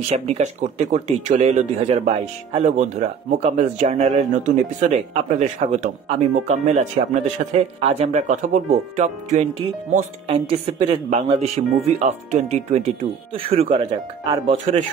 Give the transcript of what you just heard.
হিসাব নিকাশ করতে করতেই চলে এলো 2022। হ্যালো বন্ধুরা, মোকাম্মেল জার্নালের নতুন এপিসোডে আপনাদের স্বাগতম। আমি মোকাম্মেল আছি আপনাদের সাথে। আজ আমরা কথা বলবো top 20 most anticipated Bangladeshi movie of 2022। তো শুরু করা যাক। আর বছরের